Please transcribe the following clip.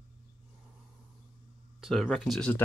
So it reckons it's a